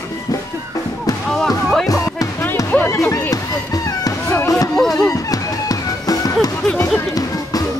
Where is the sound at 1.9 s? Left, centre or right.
Left.